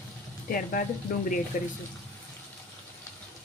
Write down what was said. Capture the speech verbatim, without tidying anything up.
ત્યારબાદ ડુંગળી એડ કરીશું.